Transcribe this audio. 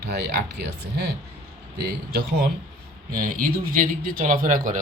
আটকে আছে। হ্যাঁ, যখন ইঁদুর যেদিক দিয়ে চলাফেরা করে।